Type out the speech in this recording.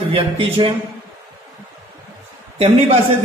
વ્યક્તિ છે, તેમની પાસે.